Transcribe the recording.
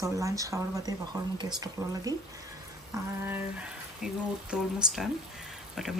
তো লাঞ্চ খাওয়ার বাদে বার করমু গেস্ট অকলর লাগি। আর এগুলো তো almost done, but আমি